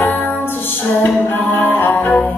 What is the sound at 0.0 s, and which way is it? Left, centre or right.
Music, left.